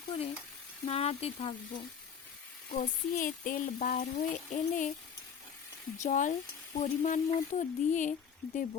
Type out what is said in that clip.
করে নাড়াতে থাকব। কষিয়ে তেল বার হয়ে এলে জল পরিমাণ মতো দিয়ে দেব।